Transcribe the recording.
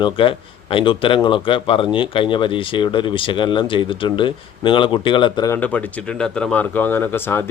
അതിന്റെ ഉത്തരങ്ങളൊക്കെ പറഞ്ഞ് കഴിഞ്ഞ പരീക്ഷയുടെ ഒരു വിശകലനം ചെയ്തിട്ടുണ്ട്. നിങ്ങളെ കുട്ടികൾ എത്ര കണ്ട് പഠിച്ചിട്ടുണ്ട്, എത്ര മാർക്ക് വാങ്ങാനൊക്കെ സാധ്യത.